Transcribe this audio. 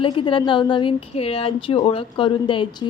की त्याला नवनवीन खेळांची ओळख करून द्यायची.